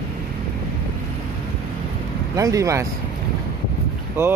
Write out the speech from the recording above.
Nang ndi, Mas? Oh.